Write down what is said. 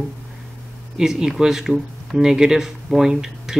is equals to negative 0.3.